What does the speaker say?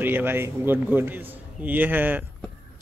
रही है भाई, गुड गुड। ये है।